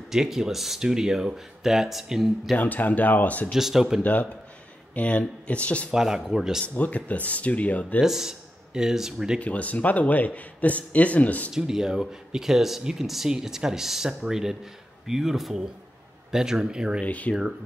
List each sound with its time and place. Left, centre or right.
0.1 s speech: centre
2.5 s speech: left
3.5 s speech: centre
4.0 s speech: left
5.9 s speech: centre
6.6 s speech: left
8.0 s speech: centre
9.4 s speech: left
11.5 s speech: centre
17.0 s speech: left